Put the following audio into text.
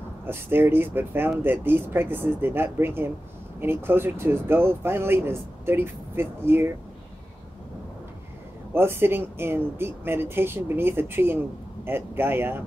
austerities, but found that these practices did not bring him any closer to his goal. Finally, in his 35th year, while sitting in deep meditation beneath a tree at Gaya,